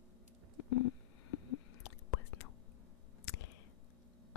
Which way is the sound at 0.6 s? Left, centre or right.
Left.